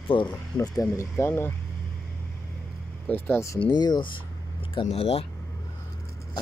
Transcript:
Por Norteamericana, por Estados Unidos, por Canadá.